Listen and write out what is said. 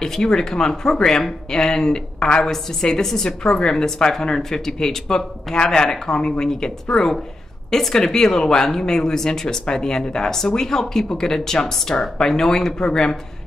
If you were to come on program and I was to say, this is a program, this 550-page book, have at it, call me when you get through, it's going to be a little while and you may lose interest by the end of that. So we help people get a jump start by knowing the program,